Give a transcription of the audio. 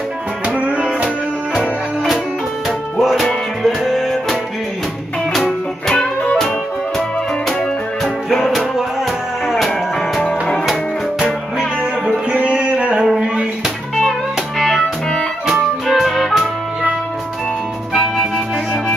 From blue, why don't you let me be? Don't know why we never can agree.